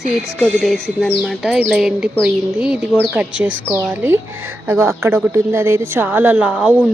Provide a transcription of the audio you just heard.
Seeds వదిలేసింది అనమాట. ఇలా ఎండిపోయింది. ఇది కూడా కట్ చేసుకోవాలి. అగో అక్కడ ఒకటి ఉంది, అదైతే చాలా లావు.